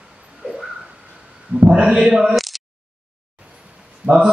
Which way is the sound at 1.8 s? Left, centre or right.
Centre.